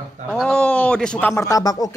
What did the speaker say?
Oh, dia suka martabak. Oke.